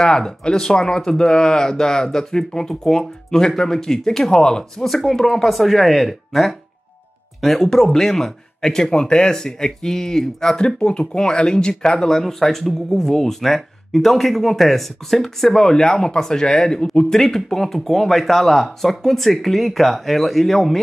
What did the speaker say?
Olha só a nota da Trip.com no Reclame Aqui. O que que rola? Se você comprou uma passagem aérea, né? O problema é que acontece é que a Trip.com ela é indicada lá no site do Google Voos, né? Então o que que acontece? Sempre que você vai olhar uma passagem aérea, o Trip.com vai estar lá. Só que quando você clica, ele aumenta